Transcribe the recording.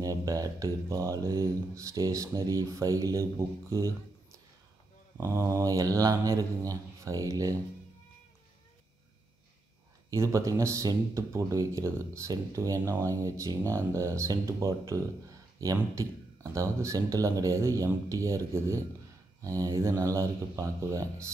Bat, ball, stationery, file, book எல்லாமே இருக்குங்க. File இது பார்த்திங்கன்னா சென்ட்டு போட்டு வைக்கிறது. சென்ட்டு வேணால் வாங்கி வச்சிங்கன்னா அந்த சென்ட்டு பாட்டில் எம்டி, அதாவது சென்ட்டெல்லாம் கிடையாது, எம்டியாக இருக்குது. இது நல்லாயிருக்கு பார்க்கவே.